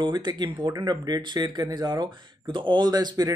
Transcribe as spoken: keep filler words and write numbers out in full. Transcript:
Rohit एक important update share करने जा रहा हूँ to the all the aspirant.